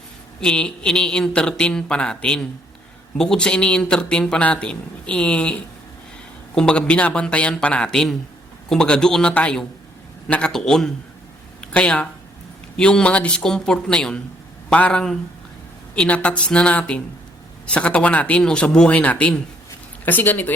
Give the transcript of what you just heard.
Ini-entertain pa natin. Bukod sa ini-entertain pa natin, kumbaga binabantayan pa natin. Kumbaga doon na tayo nakatuon. Kaya, yung mga discomfort na yun, parang inattach na natin sa katawan natin o sa buhay natin. Kasi ganito.